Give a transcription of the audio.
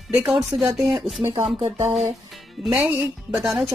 Breakouts हो जाते हैं उसमें काम करता है। मैं एक बताना